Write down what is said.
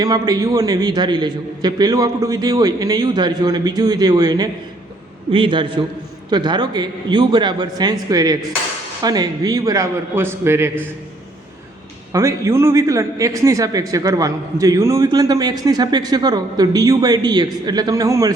એમ આપણે યુ અને વી ધારી લઈશું. જે પહેલું આપણું વિધેય હોય એને યુ ધારશું અને બીજું વિધેય હોય એને વી ધારશું. તો ધારો કે યુ બરાબર sine square x અને વી બરાબર cos square x. હવે યુનું વિકલન એક્સની સાપેક્ષે કરવાનું. જો યુનું વિકલન તમે એક્સની સાપેક્ષે કરો તો D U by D x એટલે તમને શું મળશે?